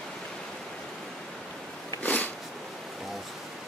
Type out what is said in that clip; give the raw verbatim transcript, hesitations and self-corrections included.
Balls.